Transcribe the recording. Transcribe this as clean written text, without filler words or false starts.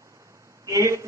A.